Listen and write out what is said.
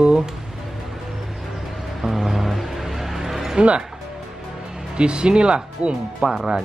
Nah, disinilah kumparan.